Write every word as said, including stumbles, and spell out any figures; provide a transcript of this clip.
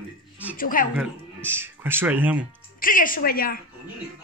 九块五，快快十块钱嘛。直接十块钱。